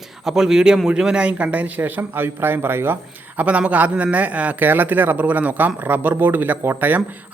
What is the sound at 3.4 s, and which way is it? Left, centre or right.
Speech, centre.